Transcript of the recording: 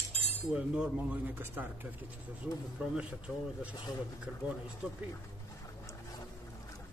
Tu je normalno i neka stara četkica za zube, promešate ovo da se soda bikarbona istopi.